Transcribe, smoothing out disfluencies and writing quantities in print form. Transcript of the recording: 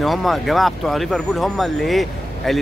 هم جماعة بتوع ليفربول هم اللي إيه اللي.